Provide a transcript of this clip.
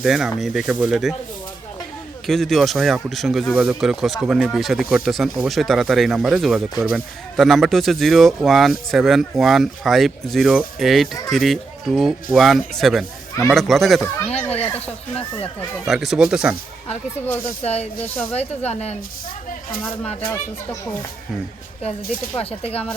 দেন, আমি দেখে বলে দিই। কেউ যদি অসহায় আপুটির সঙ্গে যোগাযোগ করে খোঁজখবর নিয়ে বিয়ে শাদী করতে চান, অবশ্যই তাড়াতাড়ি এই নাম্বারে যোগাযোগ করবেন। তার নাম্বারটি হচ্ছে 01715083217। নাম্বারটা খোলা থাকে তো? হ্যাঁ ভাইয়া, এটা সবসময় খোলা থাকে। তার কিছু বলতে চান? আর কিছু বলতে চাই যে সবাই তো জানেন আমার মাটা অসুস্থ খুব, কেউ যদি একটু পাশে থেকে আমার।